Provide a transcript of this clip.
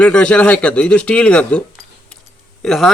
Plate ಹಾಕದ್ದು. ಇದು ಸ್ಟೀಲಿನದ್ದು. ಇದು.